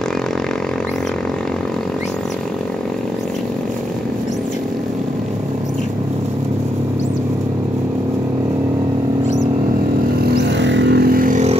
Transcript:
(no speech)